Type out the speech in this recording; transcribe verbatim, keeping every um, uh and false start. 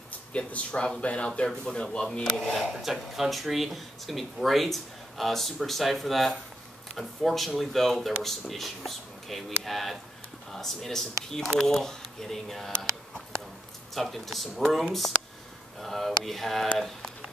Get this travel ban out there. People are gonna love me. I'm gonna protect the country. It's gonna be great. Uh, super excited for that. Unfortunately, though, there were some issues. Okay, we had uh, some innocent people getting uh, you know, tucked into some rooms. Uh, we had